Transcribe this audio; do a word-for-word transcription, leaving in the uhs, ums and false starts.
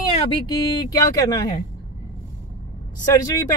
है अभी कि क्या करना है, सर्जरी।